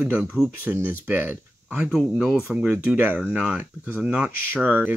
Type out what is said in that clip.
Done poops in this bed. I don't know if I'm going to do that or not, because I'm not sure if